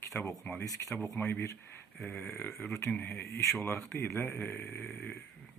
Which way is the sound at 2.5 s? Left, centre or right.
Centre.